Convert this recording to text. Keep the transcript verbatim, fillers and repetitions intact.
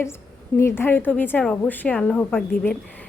নির্ধারিত বিচার অবশ্যই আল্লাহ পাক দিবেন।